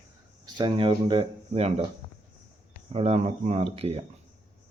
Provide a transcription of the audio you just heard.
First 500-ന്റെ ഇത് കണ്ടോ, അവിടെ നമുക്ക് മാർക്ക് ചെയ്യാം.